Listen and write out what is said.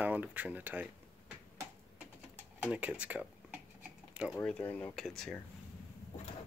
Pound of trinitite in a kid's cup. Don't worry, there are no kids here.